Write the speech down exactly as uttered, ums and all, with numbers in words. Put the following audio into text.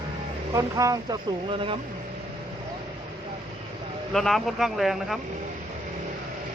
ค่อนข้างจะสูงเลยนะครับ แล้วน้ำค่อนข้างแรงนะครับ